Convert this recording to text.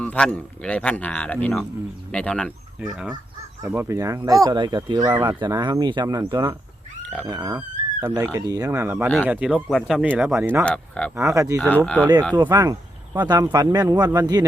3,000 ได้ 1,500 ล่ะพี่น้อง ได้เท่านั้น เออ เอา ก็บ่เป็นหยัง ได้เท่าใดก็ถือว่าวาสนาเฮามีส่ำนั้นตัวเนาะ ครับ เออ เอา ส่ำใดก็ดีทั้งนั้นล่ะ บัดนี้ก็สิรบกวนส่ำนี้แล้วบัดนี้เนาะ ครับ ครับ เอา ก็สิสรุปตัวเลขสู่ฟัง พ่อธรรมฝันแม่นงวดวันที่